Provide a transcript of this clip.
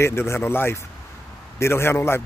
And they don't have no life. They don't have no life.